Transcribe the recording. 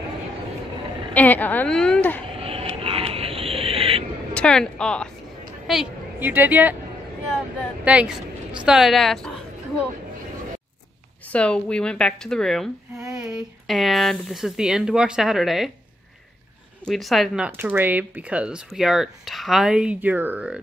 And turn off. Hey, you dead yet? Yeah, I'm dead. Thanks. Just thought I'd ask. Oh, cool. So we went back to the room. Hey. And this is the end of our Saturday. We decided not to rave because we are tired.